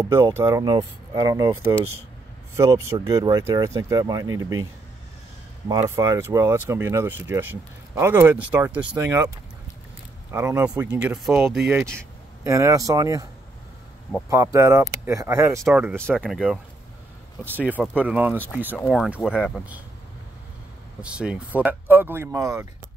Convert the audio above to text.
Built. I don't know if those Phillips are good right there. I think that might need to be modified as well. That's going to be another suggestion. I'll go ahead and start this thing up. I don't know if we can get a full DHNS on you. I'm gonna pop that up. I had it started a second ago. Let's see if I put it on this piece of orange, what happens. Let's see. Flip that ugly mug.